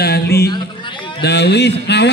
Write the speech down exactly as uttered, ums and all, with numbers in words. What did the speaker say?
Li Dawis Mawa.